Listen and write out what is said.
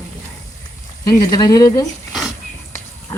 হেন যেতে বাইরে দে।